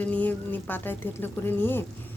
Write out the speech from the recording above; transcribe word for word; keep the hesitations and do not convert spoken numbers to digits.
নিয়ে পাটায় থেতলে করে নিয়ে।